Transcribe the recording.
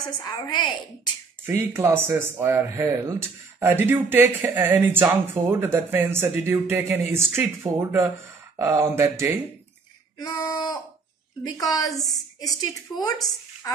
Are held. Three classes were held. Did you take any junk food? That means, did you take any street food on that day? No, because street foods.